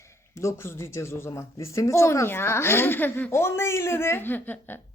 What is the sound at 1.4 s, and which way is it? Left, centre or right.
Speech, left.